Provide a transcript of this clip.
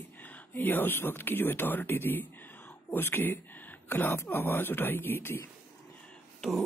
या उस वक्त की जो अथॉरिटी थी उसके खिलाफ आवाज़ उठाई गई थी। तो।